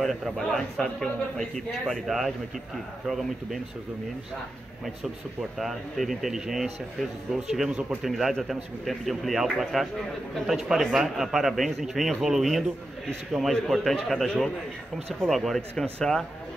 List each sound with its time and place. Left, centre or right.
0.0 s a man's voice: centre
1.9 s speech: centre
5.6 s a man's voice: centre
15.7 s a man's voice: centre